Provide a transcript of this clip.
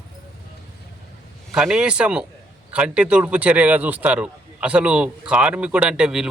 కనీసము కంటి తుడుపు చర్యగా చూస్తారు. అసలు కార్మికుడు అంటే విలువ.